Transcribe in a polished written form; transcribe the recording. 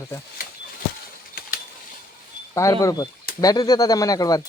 Pier बरोबर. Battery देतात त्या मण्याकडे.